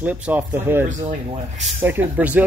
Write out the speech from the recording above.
Slips off the hood. Brazilian wax. It's like a Brazilian.